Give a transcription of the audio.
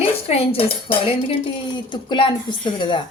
Strain చేసుకోవాలి, ఎందుకంటే ఈ తుక్కులా అనిపిస్తుంది కదా.